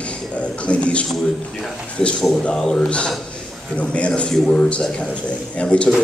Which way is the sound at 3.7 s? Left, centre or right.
Left.